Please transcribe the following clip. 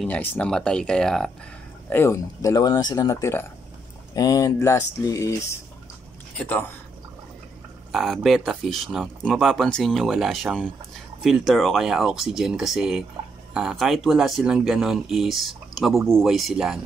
Niya is namatay, kaya ayun, dalawa na sila natira. And lastly is ito, betta fish, no. Kung mapapansin nyo, wala siyang filter o kaya oxygen kasi kahit wala silang ganon is mabubuhay sila, no?